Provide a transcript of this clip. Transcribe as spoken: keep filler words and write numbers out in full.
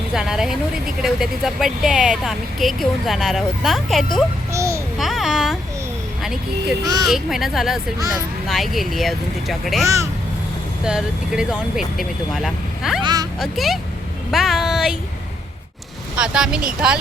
मी जाणार आहे नुरी तिकडे. उद्या तिचा बड्डे आहे, तर आम्ही केक घेऊन जाणार आहोत ना. काय तू? हा. आणि की किती एक महिना झाला असेल मी नस- नाही गेली आहे अजून तिच्याकडे, तर तिकडे जाऊन भेटते मी तुम्हाला. हां, ओके, बाय. आता आम्ही निघालो.